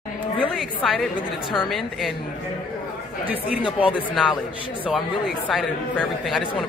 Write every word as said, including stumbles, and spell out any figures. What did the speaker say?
Really excited, really determined, and just eating up all this knowledge. So I'm really excited for everything. I just want to